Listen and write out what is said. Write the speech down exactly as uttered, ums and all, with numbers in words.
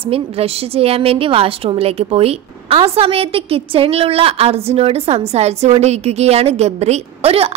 Jasmine brush ചെയ്യാൻ വേണ്ടി വാഷ്റൂമിലേക്ക് പോയി. ആ സമയത്ത് കിച്ചണിലുള്ള അർജുനോട് സംസാരിച്ചു കൊണ്ടിരിക്കുകയാണ് ഗബ്രി. ഒരു